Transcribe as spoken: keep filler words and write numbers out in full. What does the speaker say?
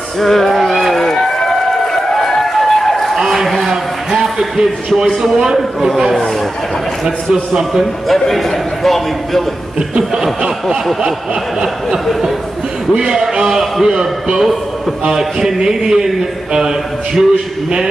Yeah. I have half a Kids' Choice Award, but that's, that's still something. That means you can call me Billy. We are, uh, we are both uh, Canadian uh, Jewish men.